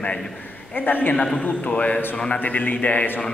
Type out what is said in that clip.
meglio. E da lì è nato tutto, sono nate delle idee, sono